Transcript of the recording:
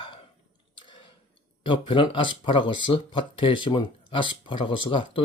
옆에는 아스파라거스 밭에 심은 아스파라거스가 또.